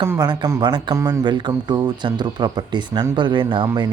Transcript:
வணக்கம் வணக்கம் and welcome to Chandru properties. நண்பர்களே, நாம்.